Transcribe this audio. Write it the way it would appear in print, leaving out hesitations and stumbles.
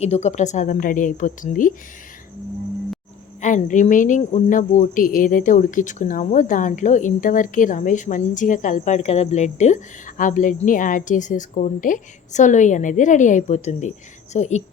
ఇదొక ప్రసాదం రెడీ అయిపోతుంది. అండ్ రిమైనింగ్ ఉన్న బోటి ఏదైతే ఉడికించుకున్నామో దాంట్లో ఇంతవరకు రమేష్ మంచిగా కలిపాడు కదా బ్లడ్, ఆ బ్లడ్ని యాడ్ చేసేసుకుంటే సొలోయి అనేది రెడీ అయిపోతుంది. సో.